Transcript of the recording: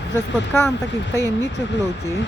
Że spotkałam takich tajemniczych ludzi.